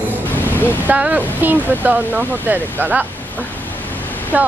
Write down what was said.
一旦キンプトンのホテルから今日。